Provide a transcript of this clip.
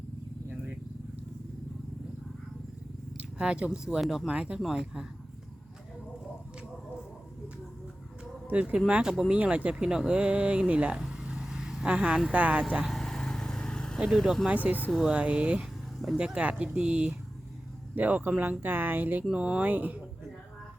ยังเล็ก พาชมสวนดอกไม้สักหน่อยค่ะ ตื่นขึ้นมากับบ่มีอย่างไรจ้ะพี่น้องเอ้ยนี่แหละ อาหารตาจ้ะ ได้ดูดอกไม้สวยๆ บรรยากาศดีๆ ได้ออกกำลังกายเล็กน้อย